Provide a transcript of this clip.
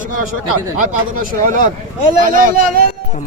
900 টাকা, আয় 5900 লন।